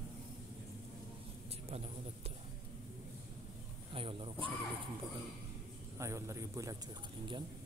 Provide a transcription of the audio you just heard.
Tepada odatda ayollar o'qishadi, lekin bugun ayollarga bo'lak joy qilingan.